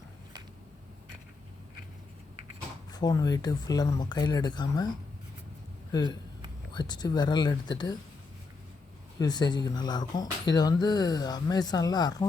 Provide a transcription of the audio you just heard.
Phone weight ஃபுல்லாக நம்ம கையில் எடுக்காமல் வச்சுட்டு விரல் எடுத்துகிட்டு யூசேஜுக்கு நல்லாயிருக்கும். இதை வந்து அமேசானில்.